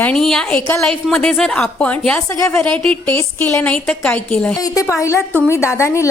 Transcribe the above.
आणि या एका लाईफमध्ये जर आपण या सगळ्या व्हेरायटी टेस्ट केल्या नाही तर काय केलं? इथे पाहिलं तुम्ही, दादानी.